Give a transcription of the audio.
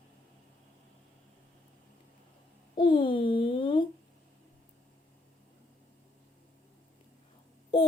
У.